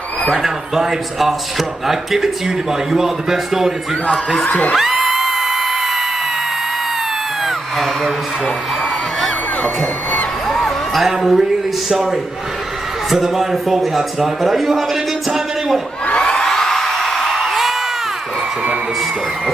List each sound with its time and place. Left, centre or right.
0.4 s a man's voice: centre
4.5 s speech: left
4.7 s music: centre
9.6 s speech: left
10.5 s music: centre
11.1 s a man's voice: centre
16.2 s whoop: centre